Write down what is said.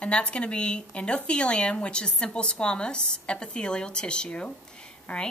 And that's going to be endothelium, which is simple squamous epithelial tissue. All right.